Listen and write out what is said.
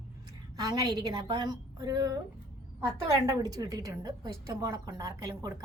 അങ്ങനെ ഇരിക്കുന്നത്. അപ്പം ഒരു 10 വെണ്ട പിടിച്ച് കിട്ടിയിട്ടുണ്ട്. അപ്പോൾ ഇഷ്ടം പോണൊക്കെ ഉണ്ട്, ആർക്കെങ്കിലും കൊടുക്കാം.